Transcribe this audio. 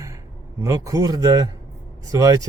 No kurde. Słuchajcie.